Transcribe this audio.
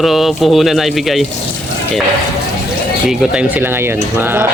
Pero puhunan na ibigay. Ayan. Ligo time sila ngayon. Mga